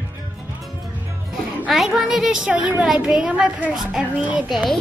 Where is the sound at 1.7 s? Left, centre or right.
Centre.